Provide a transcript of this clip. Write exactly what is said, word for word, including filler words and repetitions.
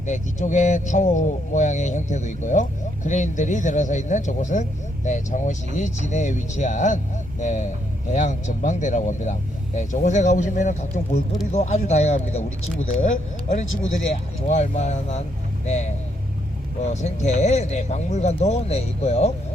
네, 뒤쪽에 타워 모양의 형태도 있고요. 크레인들이 들어서 있는 저곳은 네, 창원시 진해에 위치한 네, 해양 전망대라고 합니다. 네, 저곳에 가보시면 각종 볼거리도 아주 다양합니다. 우리 친구들, 어린 친구들이 좋아할 만한 네, 어, 생태 네, 박물관도 네, 있고요.